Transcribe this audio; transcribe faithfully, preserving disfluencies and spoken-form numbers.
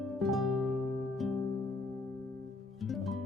(no speech)